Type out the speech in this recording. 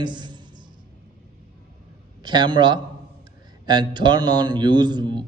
Camera and turn on use